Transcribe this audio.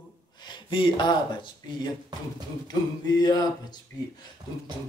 Vi er arbejdspiger, dum, dum, dum, vi er arbejdspiger, dum, dum.